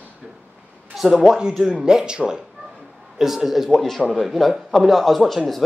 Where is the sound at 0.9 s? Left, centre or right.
Centre.